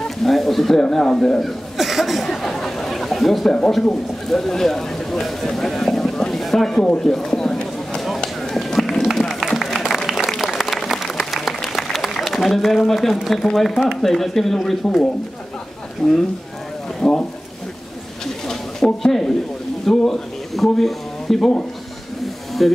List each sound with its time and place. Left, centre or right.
0.2 s speech: centre
1.8 s chuckle: centre
2.2 s a sound: centre
3.8 s speech: centre
6.4 s a sound: centre
8.4 s run: centre
10.0 s applause: centre
10.6 s a sound: centre
13.6 s speech: centre
18.2 s a sound: centre
19.9 s speech: centre
22.2 s snake: centre